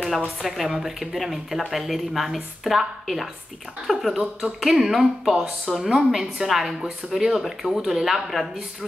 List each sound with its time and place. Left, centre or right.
0.4 s a woman's voice: centre
5.9 s speech: centre
6.4 s a woman's voice: centre